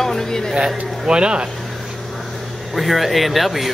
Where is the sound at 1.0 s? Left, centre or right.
Right.